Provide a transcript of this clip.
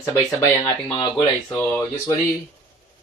Sabay-sabay ang ating mga gulay. So usually,